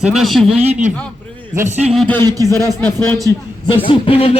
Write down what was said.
За наших воїнів, за всіх людей, які зараз на фронті, за всіх полонених.